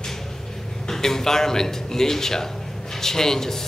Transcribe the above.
Environment, nature changes.